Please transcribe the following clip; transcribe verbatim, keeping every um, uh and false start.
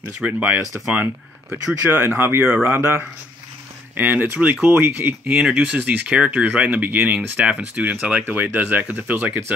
It's written by uh, Stefan Petrucha and Javier Aranda. And it's really cool. He, he, he introduces these characters right in the beginning, the staff and students. I like the way it does that because it feels like it's a